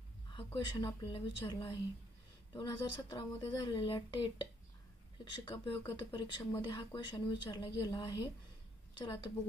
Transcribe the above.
हा क्वेश्चन आपल्याला विचारला आहे. 2017मध्ये झालेल्या टेट शिक्षक अभियोग्यता परीक्षेमध्ये हा क्वेश्चन विचारला गेला आहे. चला तर बघू.